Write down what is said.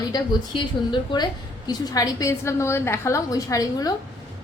শাড়িটা গুছিয়ে সুন্দর করে কিছু শাড়ি পেয়েছিলাম, তোমাদের দেখালাম ওই শাড়িগুলো।